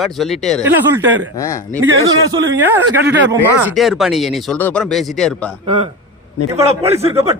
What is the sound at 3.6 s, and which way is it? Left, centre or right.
Speech, centre.